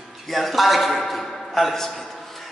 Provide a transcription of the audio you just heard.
Chi altro? Alex Vitti. Alex Vitti.